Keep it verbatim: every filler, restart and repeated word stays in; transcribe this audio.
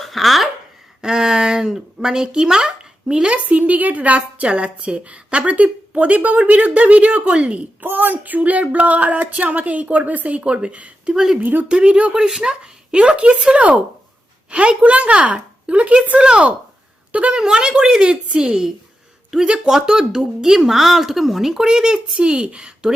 আর আহ, মানে কিমা মিলে সিন্ডিকেট রাজ চালাচ্ছে। তারপরে তুই প্রদীপবাবুর বিরুদ্ধে ভিডিও করলি, কোন চুলের ব্লগার আছে আমাকে এই করবে সেই করবে, তুই বললি বিরুদ্ধে ভিডিও করিস না। এগুলো কি ছিল? হ্যাঁ কুলাঙ্গার, এগুলো কি ছিল? তোকে আমি মনে করিয়ে দিচ্ছি, তুই যে কত দুগ্গি মাল, তোকে মনে করিয়ে দিচ্ছি। তোর।